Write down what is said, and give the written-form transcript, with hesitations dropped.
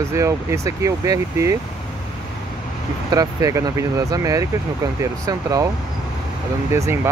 Esse aqui é o BRT que trafega na Avenida das Américas, no canteiro central, fazendo um desembarque.